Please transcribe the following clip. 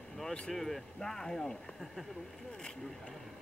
Da ist Silve. Nein, ja.